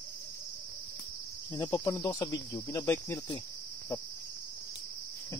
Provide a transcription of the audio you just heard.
May napapanood ako sa video, binabike nila to eh. Rap.